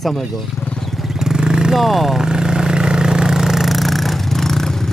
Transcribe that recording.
Samego. No.